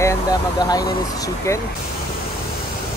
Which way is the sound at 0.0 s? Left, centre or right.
Centre.